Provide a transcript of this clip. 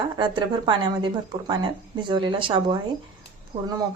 रात्रभर पाण्यामध्ये भरपूर पाण्यात भिजवलेला शाबू आहे, पूर्ण मोकळा.